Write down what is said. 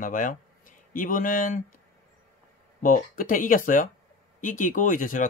봐요. 이분은 뭐 끝에 이겼어요. 이기고 이제 제가.